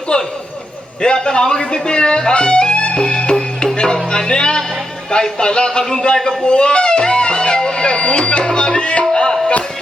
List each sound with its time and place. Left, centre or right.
0.1 s a sound: left
1.0 s a man's voice: left
3.1 s music: left
3.9 s a man's voice: left
6.4 s music: left